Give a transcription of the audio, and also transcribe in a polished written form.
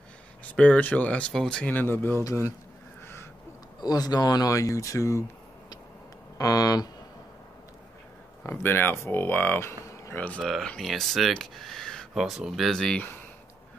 Spiritual S14 in the building. What's going on, YouTube? I've been out for a while because being sick, also busy.